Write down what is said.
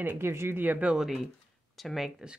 And it gives you the ability to make this.